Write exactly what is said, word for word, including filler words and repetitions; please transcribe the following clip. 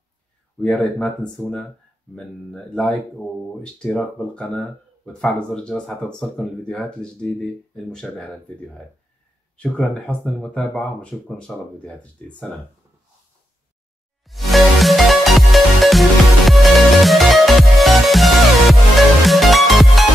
ويا ريت ما تنسونا من like واشتراك بالقناة وتفعلوا زر الجرس حتى توصلكم الفيديوهات الجديدة المشابهة للفيديوهات. شكرا لحسن المتابعة، ونشوفكم إن شاء الله بفيديوهات جديدة. سلام.